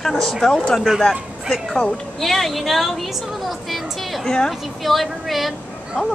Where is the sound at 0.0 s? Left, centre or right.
Centre.